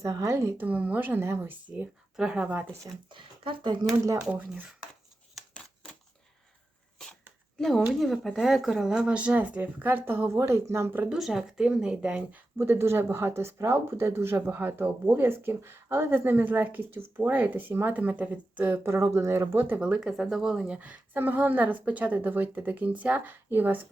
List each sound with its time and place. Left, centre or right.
0.0 s speech: right
0.5 s speech: right
2.1 s speech: centre
3.1 s speech: right
4.2 s speech: centre
5.5 s a sound: centre
7.6 s a woman's voice: centre; by 11.1 s right
11.1 s speech: centre
12.5 s speech: right
19.5 s speech: right
19.8 s a woman's voice: centre
20.7 s speech: centre